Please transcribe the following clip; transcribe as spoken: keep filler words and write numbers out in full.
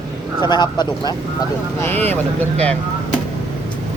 ใช่ไหมครับปลาดุกไหมปลาดุกนี่ปลาดุกเครื่องแกง